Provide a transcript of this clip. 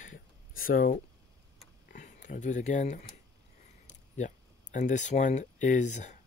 So I'll do it again. Yeah, and this one is